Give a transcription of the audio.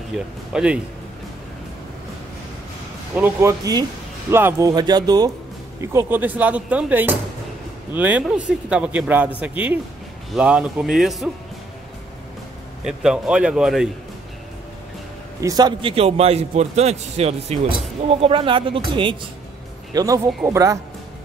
Aqui, ó. Olha aí. Colocou aqui, lavou o radiador e colocou desse lado também. Lembram-se que estava quebrado isso aqui? Lá no começo. Então, olha agora aí. E sabe o que que é o mais importante, senhoras e senhores? Não vou cobrar nada do cliente. Eu não vou cobrar.